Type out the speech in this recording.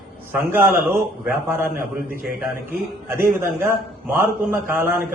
సంఘాలలో వ్యాపారాన్ని అభివృద్ధి చేయడానికి, అదేవిధంగా మారుతున్న కాలానికి.